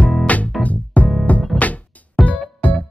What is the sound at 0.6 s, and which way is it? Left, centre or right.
Music, left.